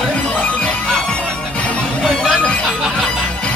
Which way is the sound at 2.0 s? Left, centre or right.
Centre.